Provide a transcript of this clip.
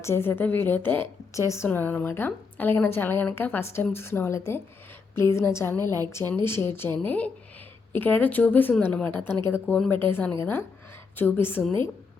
చేసి అయితే వీడియో అయితే చేస్తున్నాను అనమాట. అలాగే నా ఛానల్ కనుక ఫస్ట్ టైం చూసిన వాళ్ళైతే ప్లీజ్ నా ఛానల్ని లైక్ చేయండి, షేర్ చేయండి. ఇక్కడైతే చూపిస్తుంది అనమాట, తనకైతే కోన్ పెట్టేశాను కదా, చూపిస్తుంది.